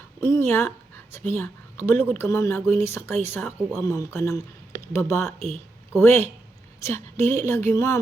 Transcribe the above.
Unya, sabi niya, "Kabalo gud ka, ma'am, naa goy ni sakay sa ako, ma'am, kanang babae." Kuwe. Siya, "Dili lagi, ma'am."